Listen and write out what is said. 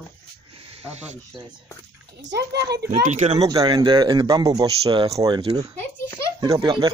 Je kunt hem ook daar in de bamboebos gooien natuurlijk. Heeft hij gif? Niet op je weg.